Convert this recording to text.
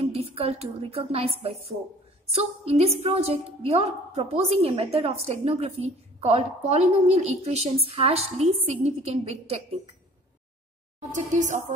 Difficult to recognize by foe. So, in this project, we are proposing a method of steganography called polynomial equations hash least significant bit technique. Objectives of our